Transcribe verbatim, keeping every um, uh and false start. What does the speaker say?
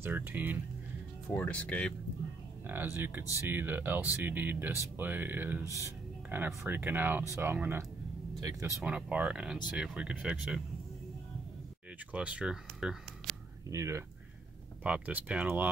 thirteen Ford Escape. As you could see, the L C D display is kind of freaking out, so I'm gonna take this one apart and see if we could fix it. Gauge cluster, you need to pop this panel off.